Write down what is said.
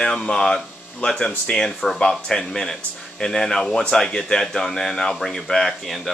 Let them stand for about 10 minutes, and then once I get that done, then I'll bring it back and